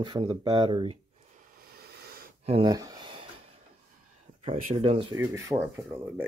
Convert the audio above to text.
In front of the battery. And I probably should have done this video before I put it all the way back.